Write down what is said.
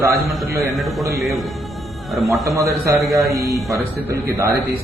రాజమండ్రిలో ఎన్నడూ కూడా లేవు. మరి మొట్టమొదటిసారిగా ఈ పరిస్థితులకి దారి.